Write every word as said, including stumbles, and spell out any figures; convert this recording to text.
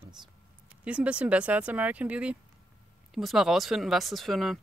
Die ist ein bisschen besser als American Beauty. Ich muss mal rausfinden, was das für eine